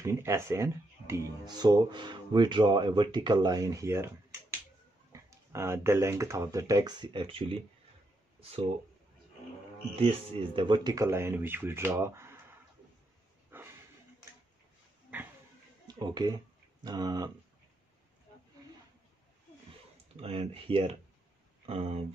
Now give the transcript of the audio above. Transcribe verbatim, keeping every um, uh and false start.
Between S and D. So we draw a vertical line here, uh, the length of the taxi actually. So this is the vertical line which we draw. Okay, uh, and here uh,